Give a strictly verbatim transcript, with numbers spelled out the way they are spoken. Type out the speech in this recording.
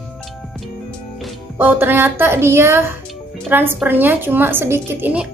Wow, ternyata dia transfernya cuma sedikit ini.